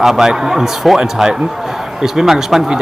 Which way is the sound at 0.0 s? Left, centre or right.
Centre.